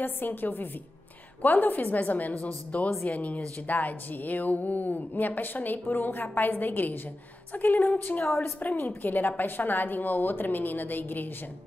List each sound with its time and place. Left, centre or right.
0.0 s speech: left